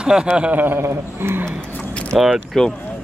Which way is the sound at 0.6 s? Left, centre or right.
Right.